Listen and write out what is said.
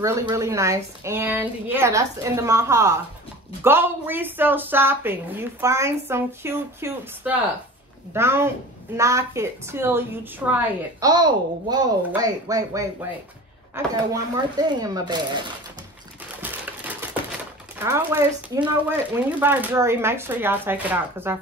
Really, really nice. And yeah, that's the end of my haul. Go resale shopping. You find some cute, cute stuff. Don't knock it till you try it. Oh, whoa, wait, wait, wait, wait. I got one more thing in my bag. I always, you know what? When you buy jewelry, make sure y'all take it out because I